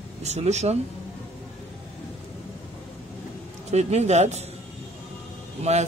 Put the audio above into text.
The solution. So it means that my